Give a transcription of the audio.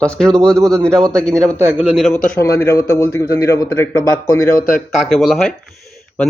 তো আজকে শুধু বলে দেবো যে নিরাপত্তা কি, নিরাপত্তা এগুলো, নিরাপত্তার সংজ্ঞা, নিরাপত্তা বলতে কি, নিরাপত্তার একটা বাক্য, নিরাপত্তা কাকে বলা হয় বা।